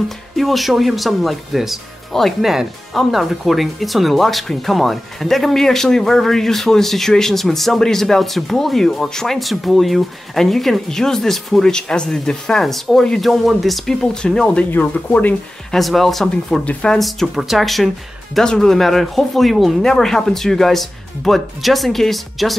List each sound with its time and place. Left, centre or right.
0.4 s speech: centre
14.2 s speech: centre
14.7 s speech: left
15.7 s speech: centre
16.6 s speech: centre
17.0 s speech: centre